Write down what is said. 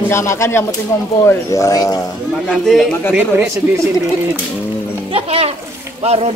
Nggak makan, yang penting ngumpul. Ya. Makan nanti beri sendiri-sendiri. Baru.